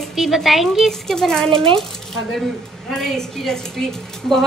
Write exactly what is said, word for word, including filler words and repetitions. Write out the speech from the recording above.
Recipe बताएंगी इसके बनाने में? अगर हाँ, इसकी रेसिपी बहुत।